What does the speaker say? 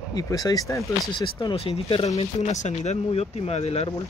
Y pues ahí está, entonces esto nos indica realmente una sanidad muy óptima del árbol.